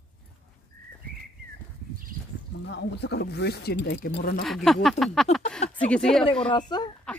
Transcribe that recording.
Mga unggot sa karog Christian day kay mura na ako gigutom. Sige, sige. Ano orasa?